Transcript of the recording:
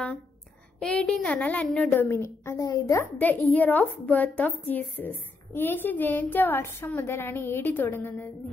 AD എന്ന് പറഞ്ഞാൽ അന്നോ ഡൊമിനി, അതായത് the year of birth of Jesus. യേശു ജനിച്ച വർഷം മുതലാണ് AD തുടങ്ങുന്നത്.